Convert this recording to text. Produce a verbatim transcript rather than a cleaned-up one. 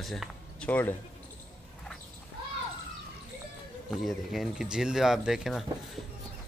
से छोड़। ये देखें इनकी जिल्द आप देखें ना।